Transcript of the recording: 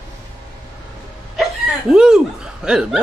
Woo! That is